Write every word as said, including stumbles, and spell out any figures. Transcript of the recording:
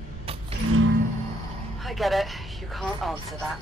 I get it. You can't answer that.